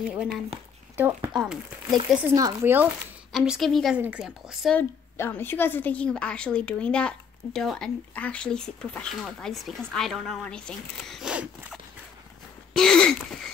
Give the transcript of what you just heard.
When I'm don't like this is not real. I'm just giving you guys an example. So if you guys are thinking of actually doing that, don't and actually seek professional advice because I don't know anything.